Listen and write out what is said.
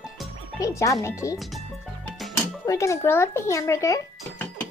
Great job, Mickey. We're gonna grill up the hamburger.